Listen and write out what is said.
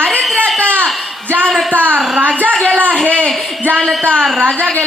दारिद्र्याचा जाणता राजा गेला आहे, जाणता राजा गेला.